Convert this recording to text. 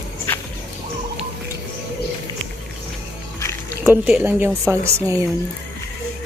Kunti lang yung fogs ngayon.